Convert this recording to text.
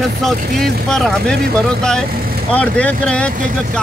630 पर हमें भी भरोसा है और देख रहे हैं कि जो।